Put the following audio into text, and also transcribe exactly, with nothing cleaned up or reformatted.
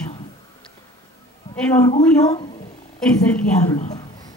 El orgullo es del diablo.